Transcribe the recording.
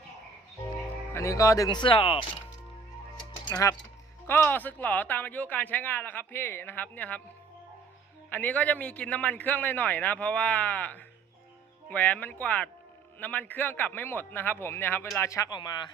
อันนี้ก็ดึงเสื้อออก นะครับ ก็สึกหรอตามอายุการใช้งานแล้วครับพี่นะครับเนี่ยครับ อันนี้ก็จะมีกินน้ำมันเครื่องหน่อยๆนะ เพราะว่า แหวนมันกวาดน้ำมันเครื่องกลับไม่หมดนะครับ ผมเนี่ยครับเวลาชักออกมา